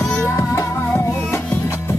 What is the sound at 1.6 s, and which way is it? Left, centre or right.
Music, left.